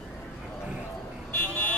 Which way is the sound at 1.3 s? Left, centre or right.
Left.